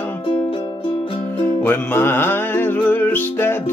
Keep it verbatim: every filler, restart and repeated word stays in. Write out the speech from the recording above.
When my eyes were stabbed.